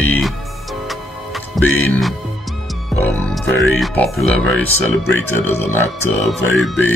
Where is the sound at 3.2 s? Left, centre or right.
Centre.